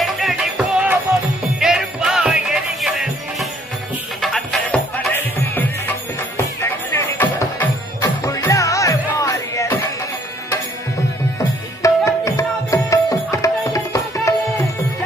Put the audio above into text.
என்னடி கோபம் நெருப்பாய் எரிகிறது. அந்த மலருக்கு உள்ளாய் மாறியது.